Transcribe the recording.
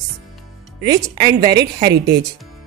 Rich and varied heritage.